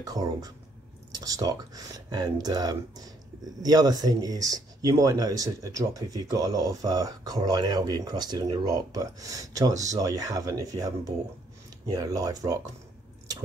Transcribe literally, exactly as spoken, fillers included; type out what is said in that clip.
Coral stock. And um, the other thing is, you might notice a, a drop if you've got a lot of uh, coralline algae encrusted on your rock, but chances are you haven't if you haven't bought, you know, live rock.